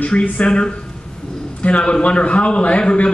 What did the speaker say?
Retreat center, and I would wonder, how will I ever be able